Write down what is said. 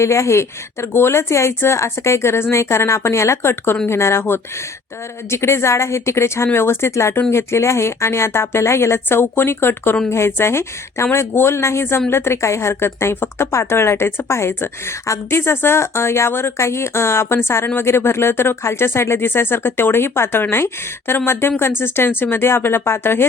आहे. तर गोलच यायचं असं काही गरज नाही, कारण आपण याला कट करून घेणार आहोत. तर जिकडे जाड आहे तिकडे छान व्यवस्थित लाटून घेतलेले आहे आणि आता आपल्याला याला चौकोनी कट करून घ्यायचं आहे. त्यामुळे गोल नाही जमलं तरी काही हरकत नाही, फक्त पातळ लाटायचं पाहायचं. अगदीच असं यावर काही आपण सारण वगैरे भरलं तर खालच्या साईडला दिसायसारखं तेवढंही पातळ नाही, तर मध्यम कन्सिस्टन्सीमध्ये आपल्याला पातळ हे.